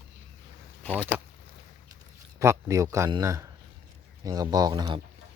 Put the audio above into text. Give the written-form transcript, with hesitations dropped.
พอจาก ฝักเดียวกันนะ นี่ก็บอกนะครับ